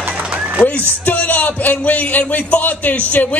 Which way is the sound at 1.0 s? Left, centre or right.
Left.